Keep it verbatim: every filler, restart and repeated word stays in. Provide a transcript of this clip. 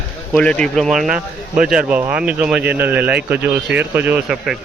Quality પ્રમાણના બજાર ભાવ. હા મિત્રો, મારી ચેનલને લાઈક કરજો, શેર કરજો, સબસ્ક્રાઈબ.